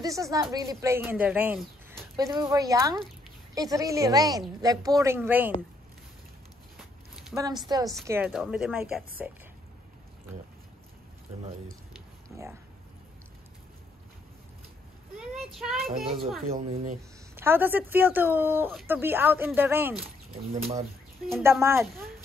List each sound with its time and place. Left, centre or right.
0.0 s speech: centre
6.8 s a sound: centre
7.4 s a woman's voice: centre
12.3 s a sound: centre
15.1 s child singing: centre
16.5 s speech: right
17.4 s speech: centre
21.3 s speech: centre